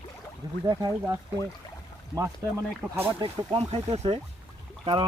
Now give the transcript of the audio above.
যদি দেখাই যে আজকে মাছটা মানে একটু খাবারটা একটু কম খাইতেছে, কারণ।